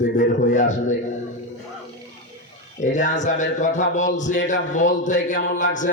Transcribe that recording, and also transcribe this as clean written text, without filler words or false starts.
বের হয়ে আসবে। এই যে আযাবের কথা বলছি, এটা বলতে কেমন লাগছে?